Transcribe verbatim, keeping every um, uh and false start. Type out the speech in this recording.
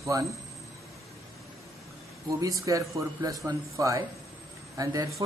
one, O B square four plus one five, and therefore.